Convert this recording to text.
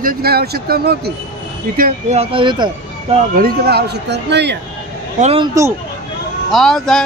त्याची काही आवश्यकता नव्हती. इथे ते आता येत आहे तर घडीची काही आवश्यकता नाही आहे. परंतु आज आहे.